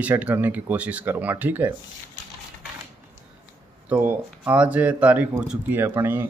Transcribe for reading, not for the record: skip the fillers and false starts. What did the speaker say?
Reset करने की कोशिश करूँगा, ठीक है। तो आज तारीख हो चुकी है अपनी।